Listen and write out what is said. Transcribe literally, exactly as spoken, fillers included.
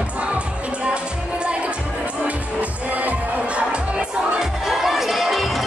You gotta treat me like a trophy, put me on the shelf. Promise on your love, baby.